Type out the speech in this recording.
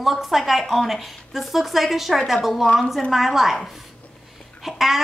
Looks like I own it. This looks like a shirt that belongs in my life.